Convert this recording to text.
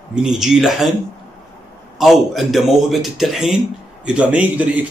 من يجي لحن أو عنده موهبة التلحين، إذا ما يقدر.